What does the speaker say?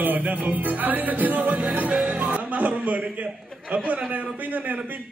Dako. Amaro moni ket. Abona neno piny aneno piny.